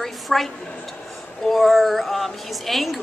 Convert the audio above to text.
Frightened, or he's angry.